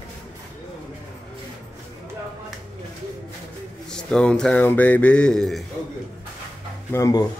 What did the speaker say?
Stone Town, baby. Mambo.